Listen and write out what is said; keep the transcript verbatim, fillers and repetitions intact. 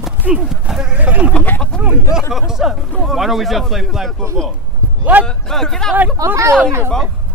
Why don't we just play flag football? What? Bro, get out of here, bro.